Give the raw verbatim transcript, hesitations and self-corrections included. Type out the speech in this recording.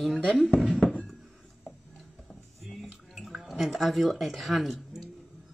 Them and I will add honey.